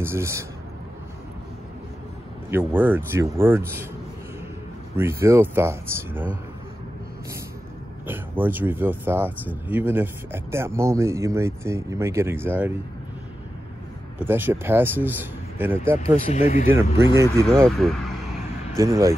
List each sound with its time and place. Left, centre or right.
0.0 s speech: centre
2.5 s speech: centre
4.9 s speech: centre
8.1 s speech: centre
14.1 s speech: centre
16.1 s speech: left
16.6 s speech: centre
17.6 s speech: centre
18.8 s speech: centre